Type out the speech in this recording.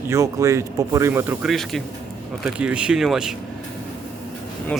Його клеють по периметру кришки. Отакий ущільнювач.